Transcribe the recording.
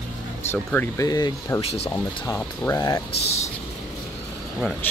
So pretty big purses on the top racks. We're gonna